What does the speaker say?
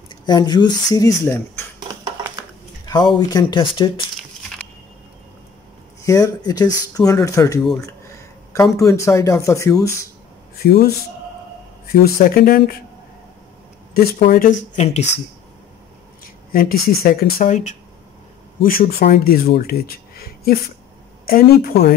And use series lamp. How we can test it? Here it is 230 volt. Come to inside of the fuse, fuse second end. This point is NTC. NTC second side. We should find this voltage. If any point